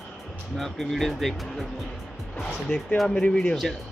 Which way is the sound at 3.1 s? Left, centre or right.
Left.